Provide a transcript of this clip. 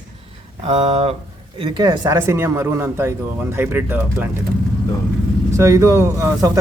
ಇದಕ್ಕೆ ಸ್ಯಾರಸಿನಿಯಾ ಮರೂನ್ ಅಂತ ಇದು ಒಂದು ಹೈಬ್ರಿಡ್ ಪ್ಲಾಂಟ್ ಇದು. ಸೊ ಇದು ಸೌತ್.